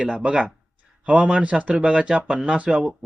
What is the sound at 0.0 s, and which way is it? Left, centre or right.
Speech, right.